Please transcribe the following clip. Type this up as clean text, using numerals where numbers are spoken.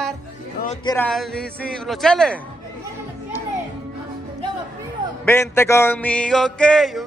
No quieras decir. ¿Los cheles? Vente conmigo que yo.